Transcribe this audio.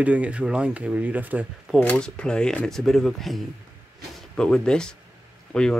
Doing it through a line cable, you'd have to pause, play, and it's a bit of a pain. But with this, all you